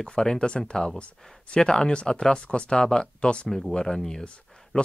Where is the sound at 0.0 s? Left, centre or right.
Centre.